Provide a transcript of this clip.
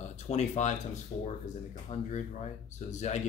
25 times 4, because they make 100, right? So the idea.